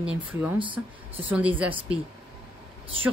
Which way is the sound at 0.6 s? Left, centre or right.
Right.